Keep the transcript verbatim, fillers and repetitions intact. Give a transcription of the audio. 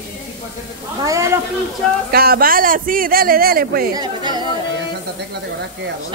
Vaya los pinchos. Cabal, así, dele, dele, pues. Allá en Santa Tecla, ¿te acordás que?